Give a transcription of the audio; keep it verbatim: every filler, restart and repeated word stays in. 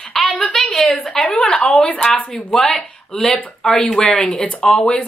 And the thing is, everyone always asks me, what lip are you wearing? It's always